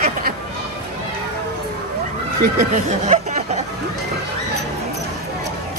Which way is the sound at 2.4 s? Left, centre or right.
Right.